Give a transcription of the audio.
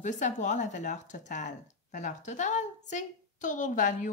On veut savoir la valeur totale. Valeur totale, c'est total value.